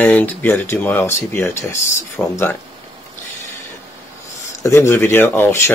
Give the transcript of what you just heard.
And be able to do my RCBO tests from that. At the end of the video, I'll show